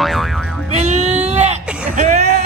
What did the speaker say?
Pili.